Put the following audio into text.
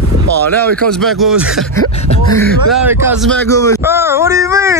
Oh, now he comes back with us. Now he comes back with us. Oh, what do you mean?